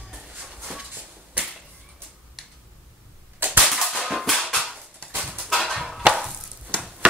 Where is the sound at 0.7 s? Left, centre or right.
Right.